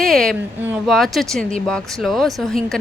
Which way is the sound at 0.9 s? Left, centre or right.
Centre.